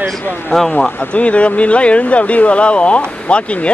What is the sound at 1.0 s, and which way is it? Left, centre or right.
Speech, left.